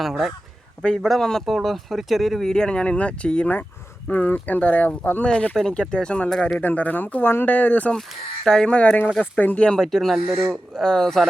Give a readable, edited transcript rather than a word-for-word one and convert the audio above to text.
ഇവിടെ. അപ്പോൾ ഇവിടെ വന്നപ്പോൾ ഉള്ള ഒരു ചെറിയൊരു വീഡിയോ ആണ് ഞാൻ ഇന്ന് ചെയ്യുന്നത്. എന്താ പറയുക, വന്നു കഴിഞ്ഞപ്പോൾ എനിക്ക് അത്യാവശ്യം നല്ല കാര്യമായിട്ട് എന്താ പറയുക, നമുക്ക് വൺ ഡേ ഒരു ദിവസം ടൈം കാര്യങ്ങളൊക്കെ സ്പെൻഡ് ചെയ്യാൻ പറ്റിയൊരു നല്ലൊരു സ്ഥലം.